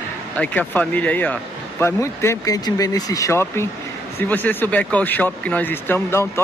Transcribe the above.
Aqui a família aí, ó. Faz muito tempo que a gente não vem nesse shopping. Se você souber qual shopping que nós estamos, dá um toque.